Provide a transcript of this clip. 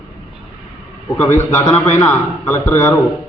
ఒక ఘటన పైన కలెక్టర్ గారు.